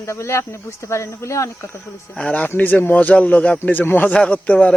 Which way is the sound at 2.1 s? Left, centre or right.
Centre.